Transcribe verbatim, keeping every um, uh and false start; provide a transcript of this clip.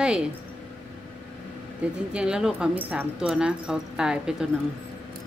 ย แต่จริงๆแล้วลูกเขามีสามตัวนะ เขาตายไปตัวหนึ่ง